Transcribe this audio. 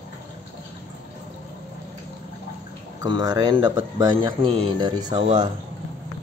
Kemarin dapat banyak nih dari sawah.